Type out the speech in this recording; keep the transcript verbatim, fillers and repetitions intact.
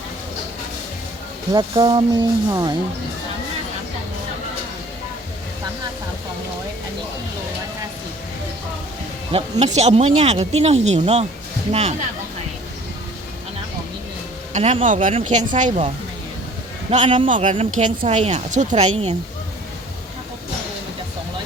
แล้วก็มีหอย สามห้าสามสองร้อย สามห้าสามสองร้อยอันนี้ครึ่งโลร้อยห้าสิบ แล้วมันสิเอาเมื่อยากหรือที่เนาะหิวเนาะน้ำ เอาน้ำออกให้เอาน้ำออกนิดนึง อันน้ำออกแล้วน้ำแข็งใส่บ่ แม่ เนาะอันน้ำออกแล้วน้ำแข็งใส่อ่ะชุดเท่าไหร่ยังไง ถ้าครบเครื่องเลยมันจะสองร้อย